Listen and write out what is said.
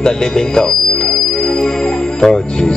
The living God. Oh, Jesus.